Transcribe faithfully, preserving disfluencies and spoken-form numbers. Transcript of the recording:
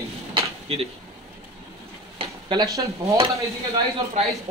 ये देखिए कलेक्शन बहुत अमेजिंग है गाइस, और प्राइस।